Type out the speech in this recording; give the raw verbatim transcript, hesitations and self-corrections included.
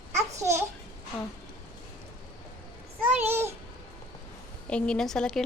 Okay. ಹಾಂ. Sorry. ಹೆಂಗೆ? ಇನ್ನೊಂದು ಸಲ ಕೇಳು.